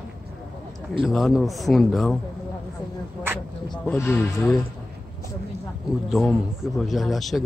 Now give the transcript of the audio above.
E lá no fundão, vocês podem ver o domo, que eu vou já já chegar.